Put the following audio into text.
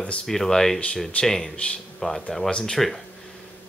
The speed of light should change, but that wasn't true.